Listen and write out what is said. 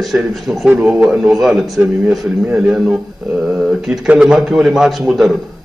الشيء اللي باش نقوله هو انه غلط سامي 100%، لأنه كي يتكلم هكا يولي ما عادش مدرب.